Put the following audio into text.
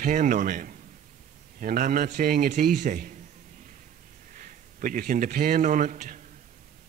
Depend on it. And I'm not saying it's easy, but you can depend on it.